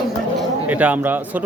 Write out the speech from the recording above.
এটা আমরা ছোট।